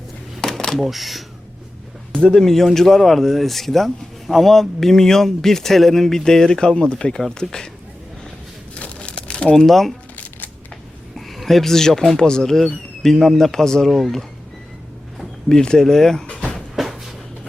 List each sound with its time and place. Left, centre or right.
0.4 s a sound: centre
0.8 s speech: centre
2.3 s speech: centre
8.7 s crumpling: left
9.6 s speech: centre
11.3 s speech: centre
15.4 s speech: centre
16.6 s a sound: centre